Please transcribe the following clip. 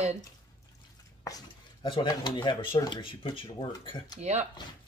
That's what happens when you have a surgery. She puts you to work. Yep.